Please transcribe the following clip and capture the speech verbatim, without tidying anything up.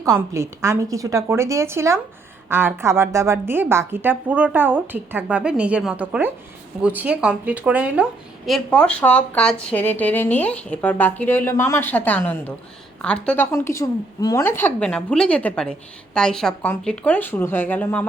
Complete. আমি কিছুটা করে দিয়েছিলাম, আর খাবার দাবার দিয়ে বাকিটা পুরোটাও ঠিকঠাকভাবে নিজের মতো করে গুছিয়ে কমপ্লিট করে নিল। এরপর সব কাজ সেরে টেরে নিয়ে এরপর বাকি রইল মামার সাথে আনন্দ। আর তো তখন কিছু মনে থাকবে না, ভুলে যেতে পারে, তাই সব কমপ্লিট করে শুরু হয়ে গেল মামা।